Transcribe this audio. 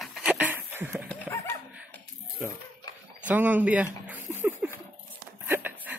Loh, songong dia.